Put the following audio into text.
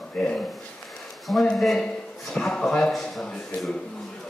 ので、その辺でスパッと早く沈んでってる。